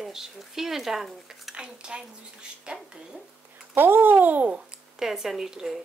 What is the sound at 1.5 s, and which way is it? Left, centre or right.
A woman's voice, centre.